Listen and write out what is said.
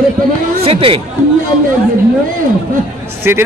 City. City.